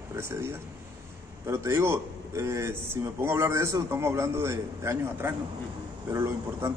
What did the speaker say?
13 días. Pero te digo, si me pongo a hablar de eso, estamos hablando de años atrás, ¿no? Pero lo importante